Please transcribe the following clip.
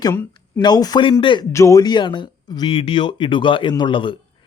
നൗഫലിൻ്റെ ജോലിയാണ് വീഡിയോ ഇടുക എന്നുള്ളത്.